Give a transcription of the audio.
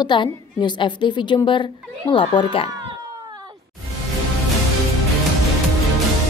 News FTV Jember melaporkan.